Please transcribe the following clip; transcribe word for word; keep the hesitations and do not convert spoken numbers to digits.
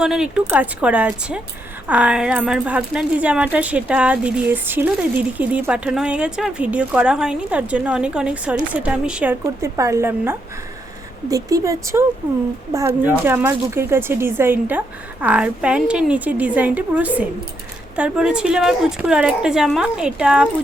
একটু কাজ করা আছে। আর আমার ভাগনার যে জামাটা সেটা দিদি এসছিলো, তাই দিদিকে দিয়ে পাঠানো হয়ে গেছে। আমার ভিডিও করা হয়নি, তার জন্য অনেক অনেক সরি, সেটা আমি শেয়ার করতে পারলাম না। দেখতেই পাচ্ছ ভাগ্নির জামার বুকের কাছে ডিজাইনটা আর প্যান্টের নিচে ডিজাইনটা পুরো সেম। তারপরে ছিল আমার পুচকুর আর একটা জামা, এটা।